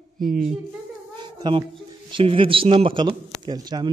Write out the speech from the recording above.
Şurada da var. Tamam. Şimdi bir de dışından bakalım. Gel caminin.